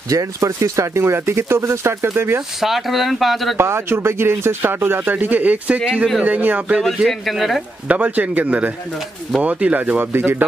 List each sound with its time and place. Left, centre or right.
0.1 s speech: right
2.6 s speech: centre
3.5 s speech: right
7.1 s speech: centre
7.9 s speech: right